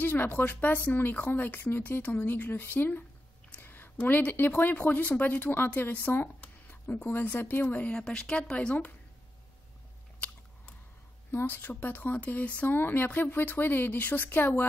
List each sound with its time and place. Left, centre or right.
0.0 s speech: left
10.2 s biting: centre
11.3 s speech: left